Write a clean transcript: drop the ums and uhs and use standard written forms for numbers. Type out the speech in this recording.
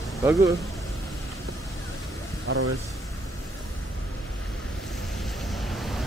Bagus. ROS.